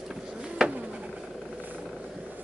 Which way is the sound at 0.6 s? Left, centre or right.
Centre.